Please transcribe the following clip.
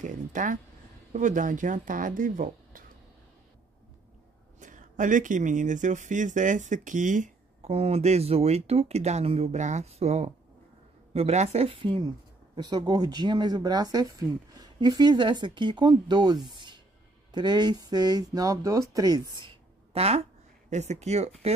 Querem, tá? Eu vou dar uma adiantada e volto. Olha aqui, meninas, eu fiz essa aqui com 18, que dá no meu braço, ó. Meu braço é fino. Eu sou gordinha, mas o braço é fino. E fiz essa aqui com 12. 3, 6, 9, 12, 13, tá? Essa aqui,